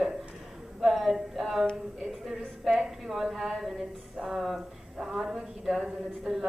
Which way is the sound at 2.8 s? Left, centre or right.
Centre.